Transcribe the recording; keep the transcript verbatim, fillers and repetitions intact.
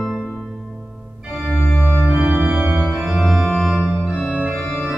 (no speech)